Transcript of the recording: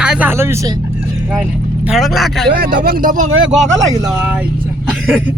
काय झालं विषय? काय नाही. धडकला काय? दबंग दबंग गॉगल लागला. आईचा.